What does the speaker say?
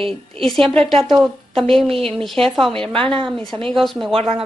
Y siempre trato también mi jefa o mi hermana, mis amigos me guardan.